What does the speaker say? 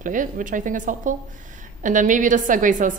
Play it, which I think is helpful. And then maybe this segues us